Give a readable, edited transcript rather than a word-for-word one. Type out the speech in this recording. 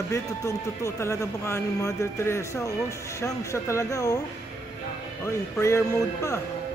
Grabe, totoong totoo talaga mukha ni Mother Teresa, oh. Siyang siya talaga, oh. Oh, in prayer mode pa.